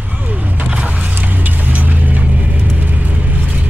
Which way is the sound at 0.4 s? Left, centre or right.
Right.